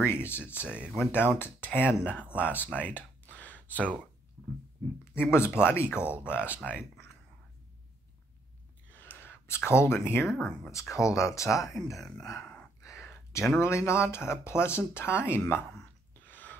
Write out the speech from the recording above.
It went down to 10 last night. So it was bloody cold last night. It was cold in here, and it was cold outside, and generally not a pleasant time.